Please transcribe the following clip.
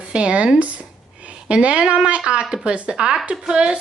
Fins. And then on my octopus, the octopus